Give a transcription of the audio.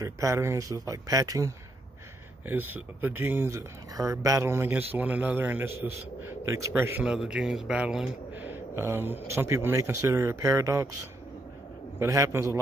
Pattern is just like patching. It's the genes are battling against one another, and this is the expression of the genes battling. Some people may consider it a paradox, but it happens a lot.